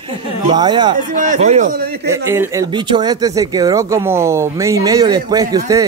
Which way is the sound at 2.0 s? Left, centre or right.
Centre.